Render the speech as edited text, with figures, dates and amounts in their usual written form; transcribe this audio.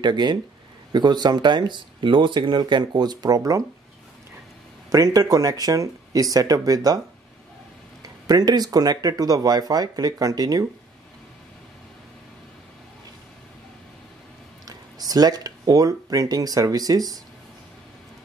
Again, because sometimes low signal can cause problem. Printer connection is set up with the printer is connected to the Wi-Fi. Click continue. Select all printing services.